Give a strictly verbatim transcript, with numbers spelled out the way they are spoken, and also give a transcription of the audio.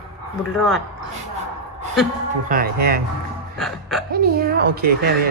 บุญรอด ผู้หายแห้งแค่นี้โอเคแค่นี้。